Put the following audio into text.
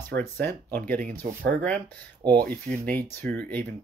Red cent on getting into a program, or if you need to even